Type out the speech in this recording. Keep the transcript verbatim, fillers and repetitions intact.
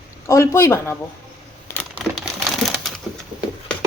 অল্পই বানাবো।